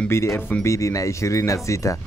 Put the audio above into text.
2026.